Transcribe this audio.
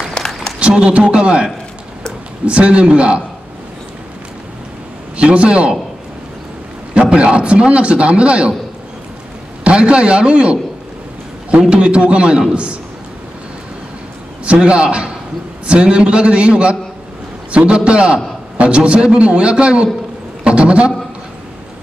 ちょうど10日前、青年部が、広瀬よ、やっぱり集まんなくちゃダメだよ、大会やろうよ、本当に10日前なんです。それが青年部だけでいいのか、それだったら女性部も親会もバタバタ。